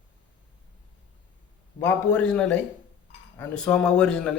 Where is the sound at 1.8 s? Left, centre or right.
Centre.